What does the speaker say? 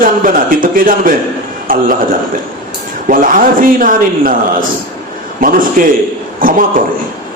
জানবে না, কিন্তু কে জানবেন? আল্লাহ জানবেন। ওয়াল আফিনা আনিন নাস, মানুষকে ক্ষমা করে।